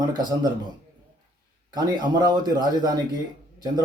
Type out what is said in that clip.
మనకు అసందర్భం. కానీ అమరావతి రాజధానికి చంద్ర.